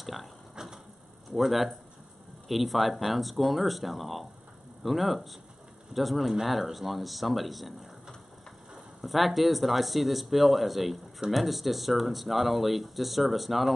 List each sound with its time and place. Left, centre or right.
0.0 s speech: centre
0.6 s a sound: centre
1.3 s speech: centre
9.0 s speech: centre